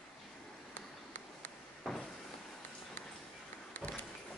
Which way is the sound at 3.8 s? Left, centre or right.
Left.